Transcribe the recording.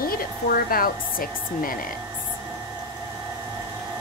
Knead for about 6 minutes.